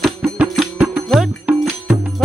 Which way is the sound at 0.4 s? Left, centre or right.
Centre.